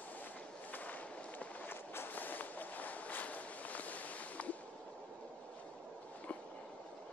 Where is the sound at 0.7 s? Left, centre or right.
Left.